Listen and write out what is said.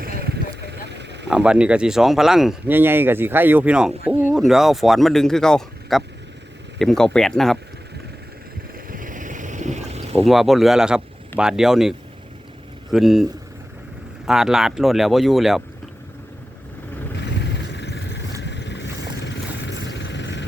บัดนี้ก็สิสองพลังใหญ่ๆก็สิไข่อยู่พี่น้องพูดเดี๋ยวเอาฟอร์ดมาดึงคือเก่ากับ M98 นะครับ ผมว่าบ่เหลือแล้วครับ บาทเดียวนี่ ขึ้น อาดลาดรถแล้วบ่อยู่แล้ว